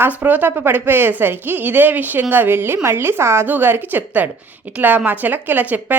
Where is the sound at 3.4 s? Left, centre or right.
Right.